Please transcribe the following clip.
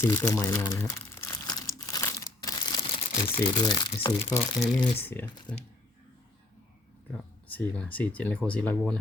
ตัวใหม่มานะครับ AC ด้วย AC ก็ไม่เสียนะ ก็ C มา 47 ไมโคร 400 โวลต์นะ